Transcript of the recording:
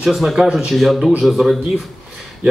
Чесно кажучи, я дуже зрадів.